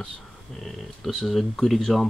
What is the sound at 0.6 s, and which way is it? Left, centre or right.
Speech, centre.